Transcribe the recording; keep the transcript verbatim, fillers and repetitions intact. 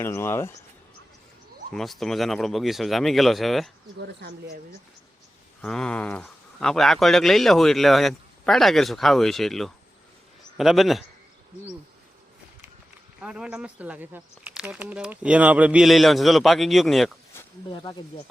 નું આવે. મસ્ત મજાનો આપણો બગીચો જામી ગયેલો છે હવે. ગોરે સાંભળી આવી છે. હા, આપણે આ કોયડક લઈ લેવું એટલે હવે પાડા કરીશું, ખાવું હોય છે એટલું, બરાબર ને? હમ આ ટમેટા મસ્ત લાગે છે. તો ટમેટા. એનો આપણે બી લઈ લેવાનું છે. ચલો, પાકી ગયું કે નહીં એક? બધા પાકી જ ગયા.